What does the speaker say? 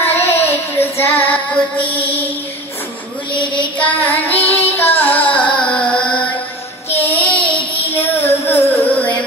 প্রজাপতি ফুলের কানে কয়, কে দিল গো?